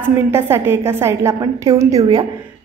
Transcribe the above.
5 मिनिटासाठी एका साईडला आपण ठेवून देऊया.